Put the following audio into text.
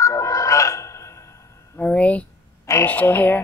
Marie, are you still here?